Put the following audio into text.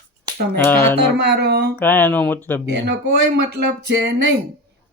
તમે કાતર મારો, કાંઈ એનો મતલબ નહીં. એનો કોઈ મતલબ છે નહીં.